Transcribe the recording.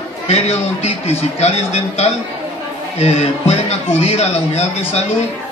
Periodontitis y caries dental pueden acudir a la unidad de salud.